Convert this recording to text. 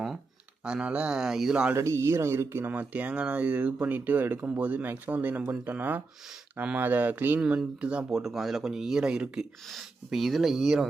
அதனால் இதில் ஆல்ரெடி ஈரம் இருக்குது. நம்ம தேங்காய் எண்ணெய் இது பண்ணிவிட்டு எடுக்கும்போது மேக்ஸிமம் வந்து என்ன பண்ணிட்டோன்னா நம்ம அதை க்ளீன் பண்ணிட்டு தான் போட்டிருக்கோம். அதில் கொஞ்சம் ஈரம் இருக்குது. இப்போ இதில் ஈரம்.